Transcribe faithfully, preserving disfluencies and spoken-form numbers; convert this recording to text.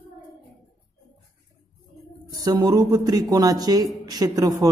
समरूप त्रिकोणाचे क्षेत्रफळ.